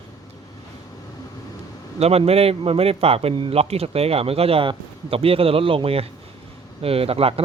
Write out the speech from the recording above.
แล้วมันไม่ได้ฝากเป็น locking stake อ่ะมันก็จะดอกเบี้ยก็จะลดลงไปไง เออหลักๆก็